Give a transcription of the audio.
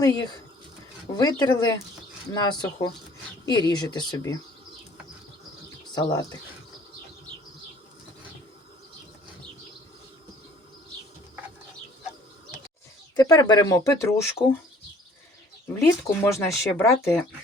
Їх витерли насухо і ріжете собі салатик. Тепер беремо петрушку. Влітку можна ще брати.